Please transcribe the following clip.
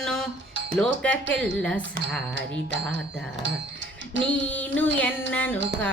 ಲೋಕಕ್ಕೆಲ್ಲ ಸಾರಿದಾತ, ನೀನು ಎನ್ನನು.